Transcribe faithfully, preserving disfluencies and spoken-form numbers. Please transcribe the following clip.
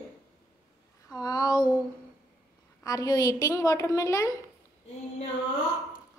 Wow. Are you eating watermelon? No.